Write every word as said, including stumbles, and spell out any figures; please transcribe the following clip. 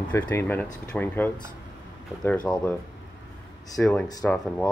fifteen minutes between coats, but there's all the sealing stuff and wall.